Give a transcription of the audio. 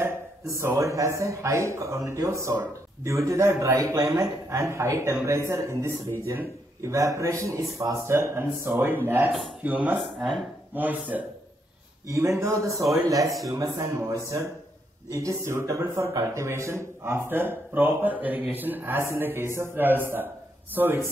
The soil has a high quantity of salt. Due to the dry climate and high temperature in this region, evaporation is faster and soil lacks humus and moisture. Even though the soil lacks humus and moisture, it is suitable for cultivation after proper irrigation as in the case of Rajasthan. So its